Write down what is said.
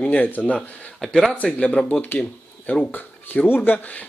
Применяется на операциях для обработки рук хирурга.